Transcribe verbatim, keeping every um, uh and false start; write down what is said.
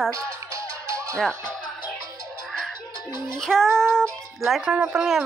Ja. Ich hab gleich kann.